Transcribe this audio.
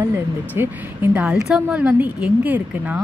இருந்துச்சு. இந்த அல்சா மால் வந்து எங்கே இருக்குன்னா,